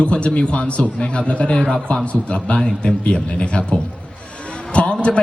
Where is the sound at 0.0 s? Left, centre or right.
Left.